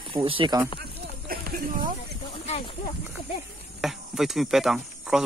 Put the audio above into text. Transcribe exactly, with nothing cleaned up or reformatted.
Pu si kang. Vai thui pe tang. Cross.